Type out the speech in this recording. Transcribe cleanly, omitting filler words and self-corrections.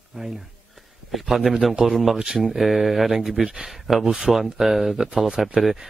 Aynen. Peki pandemiden korunmak için herhangi bir bu soğan tarla sahipleri